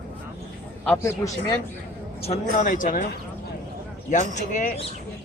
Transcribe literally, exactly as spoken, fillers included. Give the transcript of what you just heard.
앞에 보시면 전문 하나 있잖아요. 양쪽에.